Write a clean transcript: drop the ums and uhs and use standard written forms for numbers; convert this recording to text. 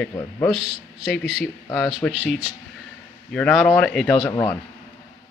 Most safety seat switch seats, you're not on it, it doesn't run.